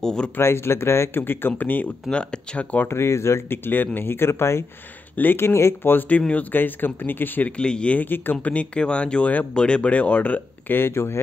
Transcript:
ओवरप्राइज्ड लग रहा है, क्योंकि कंपनी उतना अच्छा quarterly result declare नहीं कर पाई। लेकिन एक positive news guys company के शेयर के लिए ये है कि कंपनी के वहाँ जो है बड़े बड़े ऑर्डर के जो है।